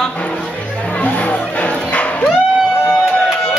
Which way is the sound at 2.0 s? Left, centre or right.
Left.